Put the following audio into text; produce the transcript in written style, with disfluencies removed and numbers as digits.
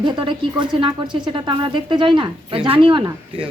ভেতরে কি করছে না করছে সেটা তো আমরা দেখতে যাই না বা জানিও না।